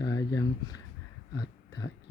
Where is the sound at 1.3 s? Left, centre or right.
Centre.